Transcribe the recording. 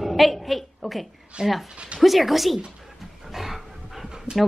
Hey, hey, okay, enough. Who's here? Go see. No.